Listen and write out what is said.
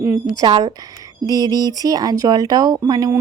জাল দিয়ে দিয়েছি। আর জলটাও মানে।